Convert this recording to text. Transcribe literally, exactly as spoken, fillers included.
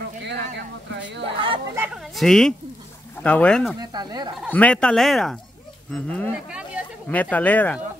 Sí, está bueno. Metalera. Metalera. Uh-huh. Metalera.